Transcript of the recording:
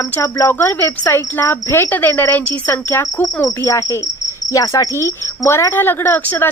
आमच्या ब्लॉगर वेबसाईटला भेट देणाऱ्यांची संख्या खूप मोठी आहे. यासाठी मराठा लग्न अक्षदा.